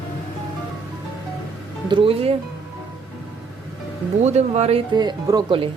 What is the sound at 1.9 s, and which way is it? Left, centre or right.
Speech, right.